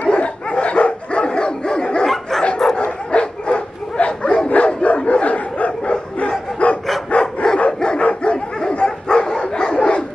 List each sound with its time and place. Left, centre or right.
0.0 s dog: left
4.5 s bow-wow: left
7.1 s dog: left